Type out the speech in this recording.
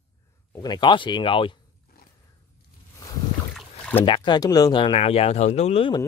Ủa, cái này có xiềng rồi. Mình đặt chống lương thường nào giờ thường túi lưới mình.